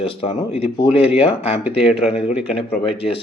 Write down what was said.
చేస్తాను. ఇది pool area, యాంపిథియేటర్ అనేది కూడా ఇక్కడనే ప్రొవైడ్ చేశారు.